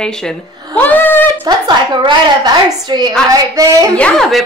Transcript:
What? That's like right up our street, right, babe? Yeah, babe.